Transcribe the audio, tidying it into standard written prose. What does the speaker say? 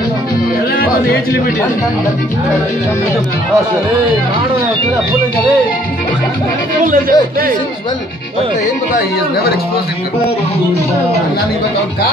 ಎಲ್ಲ age limit ಇದೆ. Well, but ಏನ್ ಗೊತ್ತಾ, he has never exposed himself. ನಾನು ಇವಾಗ ಅವ್ನ.